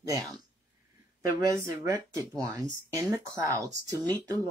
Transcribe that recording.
them, the resurrected ones, in the clouds to meet the